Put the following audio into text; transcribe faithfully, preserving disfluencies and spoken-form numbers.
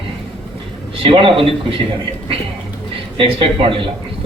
ಶಿವಣ್ಣ ಬಂದಿದ್ದು ಖುಷಿ ನನಗೆ, ಎಕ್ಸ್ಪೆಕ್ಟ್ ಮಾಡಲಿಲ್ಲ.